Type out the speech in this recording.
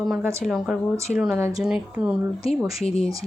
আমার কাছে লঙ্কার গুঁড়ো ছিল না, তার জন্য একটু নুন হলুদ দিয়ে বসিয়ে দিয়েছি।